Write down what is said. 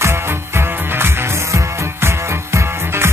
(no speech)